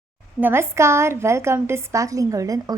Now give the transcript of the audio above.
नमस्कार, welcome to Sparkling Golden.